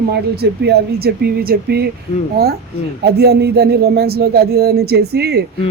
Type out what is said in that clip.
మాటలు చెప్పి అవి చెప్పి ఇవి చెప్పి అది అని ఇదని రొమాన్స్ లోకి అది అని చేసి.